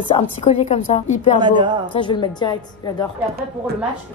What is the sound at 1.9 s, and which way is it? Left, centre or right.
Speech, centre.